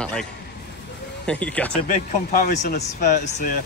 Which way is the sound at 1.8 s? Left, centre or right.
Left.